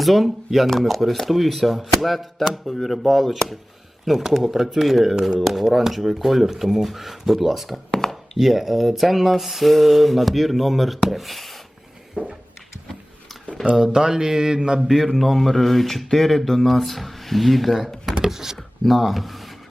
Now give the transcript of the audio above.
Сезон, я ними користуюся. Флет, темпові рибалочки. Ну, в кого працює оранжевий колір, тому, будь ласка. Є. Це в нас набір номер 3. Далі набір номер 4 до нас їде на.